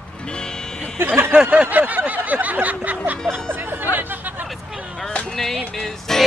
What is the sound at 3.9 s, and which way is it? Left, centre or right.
Chatter, right.